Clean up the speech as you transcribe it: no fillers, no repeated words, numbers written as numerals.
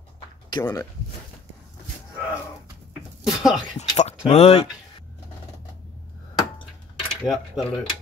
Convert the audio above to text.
Killing it. Fuck. Fuck me. Yeah, that'll do.